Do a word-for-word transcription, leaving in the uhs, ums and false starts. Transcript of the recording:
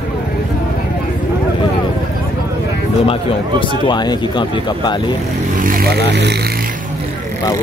Nous remarquons un groupe citoyen qui campe, qui a parlé. Voilà, et